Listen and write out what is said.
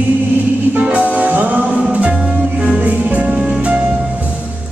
Completely.